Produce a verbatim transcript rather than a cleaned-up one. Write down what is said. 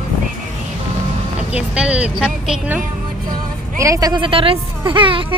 Aquí está el cupcake, ¿no? Mira, ahí está José Torres.